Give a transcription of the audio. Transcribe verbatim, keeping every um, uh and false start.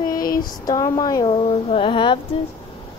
Star my I have this.